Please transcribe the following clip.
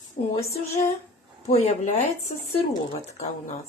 Ось уже появляється сироватка у нас.